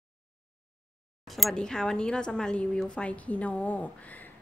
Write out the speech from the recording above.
สวัสดีค่ะ วันนี้เราจะมารีวิวไฟคีโน